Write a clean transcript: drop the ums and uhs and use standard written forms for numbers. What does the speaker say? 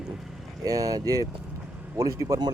જે police department.